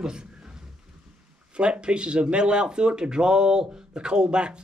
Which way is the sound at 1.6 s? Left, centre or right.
Right.